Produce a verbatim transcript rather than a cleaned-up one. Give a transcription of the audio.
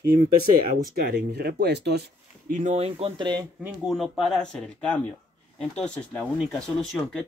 Y empecé a buscar en mis repuestos y no encontré ninguno para hacer el cambio. Entonces la única solución que